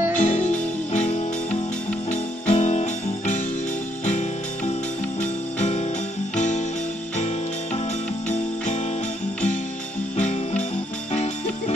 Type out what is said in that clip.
(no speech)